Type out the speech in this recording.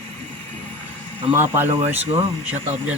Ang mga followers ko, shout out dyan.